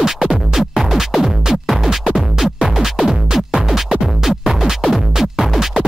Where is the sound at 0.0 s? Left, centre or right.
Centre.